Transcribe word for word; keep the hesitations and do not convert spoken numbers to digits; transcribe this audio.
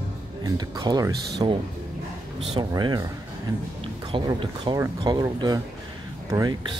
And the color is so, so rare. And color of the car and color of the brakes.